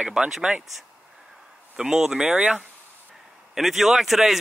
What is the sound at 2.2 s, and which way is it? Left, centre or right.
Speech, right.